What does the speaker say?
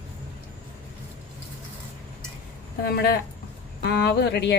അപ്പോൾ നമ്മുടെ മാവ് റെഡി.